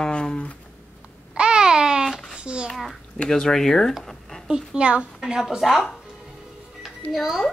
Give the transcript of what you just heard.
Here. It goes right here? No. And help us out? No.